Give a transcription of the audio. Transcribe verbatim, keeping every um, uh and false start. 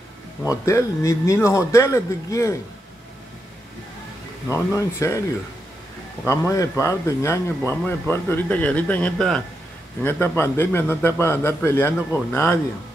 Un hotel, ni, ni los hoteles te quieren. No, no, en serio. Pongamos de parte, ñaño, pongamos de parte ahorita, que ahorita en esta, en esta pandemia no está para andar peleando con nadie.